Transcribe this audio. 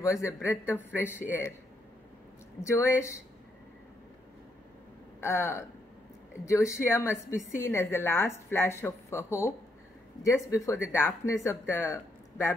Was a breath of fresh air. Josiah must be seen as the last flash of hope just before the darkness of the